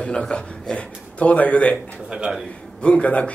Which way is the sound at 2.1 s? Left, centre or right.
Centre.